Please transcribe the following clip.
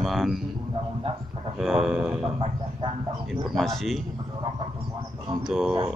Informasi untuk.